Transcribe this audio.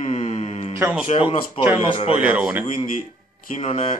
C'è uno spoiler, c'è uno spoilerone. Ragazzi, quindi chi non è